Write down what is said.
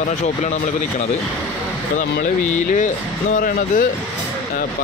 പറഞ്ഞ ഷോപ്പിലാണ് നമ്മളിപ്പോൾ നിൽക്കണത്. ഇപ്പോൾ നമ്മൾ വീല് എന്ന് പറയണത്.